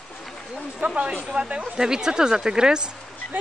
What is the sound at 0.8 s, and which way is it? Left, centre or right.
Speech, centre.